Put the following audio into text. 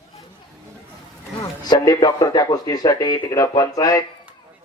Sandeep doctor त्या कुस्तीसाठी तिकडं पंच आहेत.